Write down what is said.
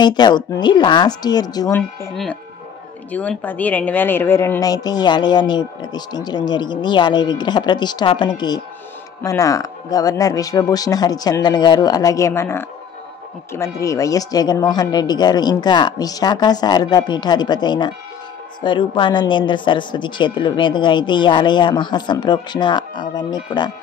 అయితే అవుతుంది. Last year June 10, 2022 అయితే ఈ ఆలయాన్ని ప్రతిష్ఠించడం జరిగింది. ఈ ఆలయ విగ్రహ ప్రతిష్టాపనకి మన గవర్నర్ విశ్వభూషణ్ హరిచందన్ గారు, అలాగే మన ముఖ్యమంత్రి వైఎస్ జగన్మోహన్ రెడ్డి గారు, ఇంకా విశాఖ శారదా పీఠాధిపతి అయిన స్వరూపానందేంద్ర సరస్వతి చేతుల మీదుగా అయితే ఈ ఆలయ మహాసంప్రోక్షణ అవన్నీ కూడా.